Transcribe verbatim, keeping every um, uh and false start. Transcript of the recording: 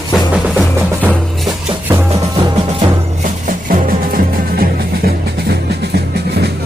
(no speech)